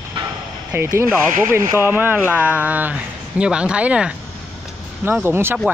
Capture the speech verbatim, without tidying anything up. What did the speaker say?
Thì tiến độ của Vincom á là như bạn thấy nè, nó cũng sắp hoàn.